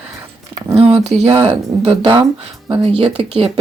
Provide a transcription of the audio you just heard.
От, я додам, у мене є такі.